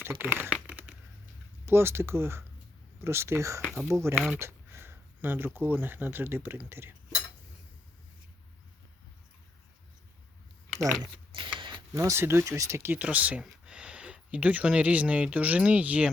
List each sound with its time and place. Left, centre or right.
0.0 s speech: right
0.5 s crumpling: centre
1.6 s speech: right
4.4 s a sound: right
5.5 s speech: right
11.9 s speech: right
12.2 s speech: right
12.9 s speech: right